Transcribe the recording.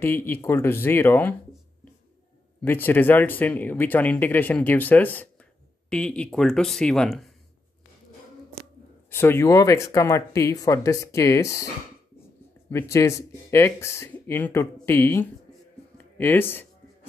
T equal to 0, which results in, which on integration gives us t equal to c1. So u of x comma t for this case, which is x into t, is